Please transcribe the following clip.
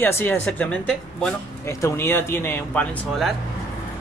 Así es exactamente. Bueno, esta unidad tiene un panel solar.